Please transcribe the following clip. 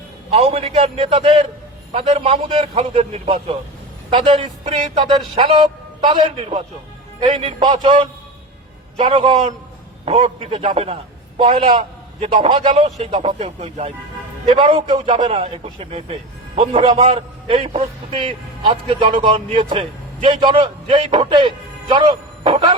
আওয়ামী লীগের নেতাদের, তাদের মামুদের খালুদের নির্বাচন, তাদের স্ত্রী, তাদের শ্যালক, তাদের নির্বাচন। এই নির্বাচন জনগণ ভোট দিতে যাবে না। পয়লা যে দফা গেল সেই দফাতেও কেউ যায়নি, এবারও কেউ যাবে না 21শে মেতে। বন্ধুরা আমার, এই প্রস্তুতি আজকে জনগণ নিয়েছে। যেই ভোটে ভোটার।